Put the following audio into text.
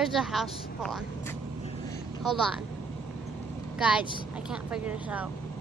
There's a house. Hold on. Hold on. Guys, I can't figure this out.